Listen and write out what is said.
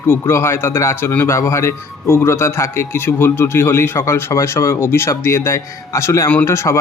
উগ্র হয়, তাদের আচরণে ব্যবহারে উগ্রতা থাকে, কিছু ভুল ত্রুটি হলেই সবাই সবাই অভিশাপ দিয়ে দেয়। আসলে এমনটা সবার।